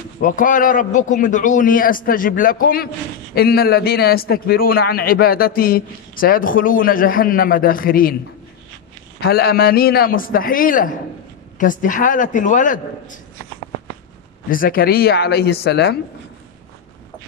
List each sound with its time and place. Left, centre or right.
0.2 s a man's voice: left
9.2 s a man's voice: left
14.5 s a man's voice: left